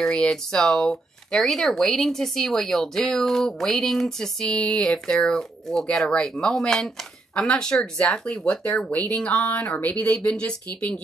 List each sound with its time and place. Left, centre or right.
0.0 s speech: centre